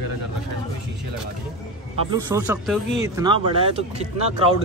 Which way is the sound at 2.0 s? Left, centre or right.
Centre.